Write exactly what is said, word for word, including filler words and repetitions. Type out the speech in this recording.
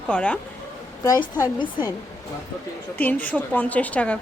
করা। প্রাইস থাকবে সেম তিনশো পঞ্চাশ টাকা।